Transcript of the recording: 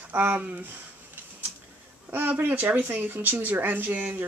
Pretty much everything. You can choose your engine, your